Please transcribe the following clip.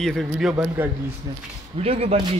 ये फिर वीडियो बंद कर दी इसने। वीडियो क्यों बंद की?